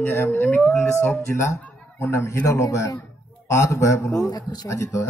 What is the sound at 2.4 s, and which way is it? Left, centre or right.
A man's voice, left.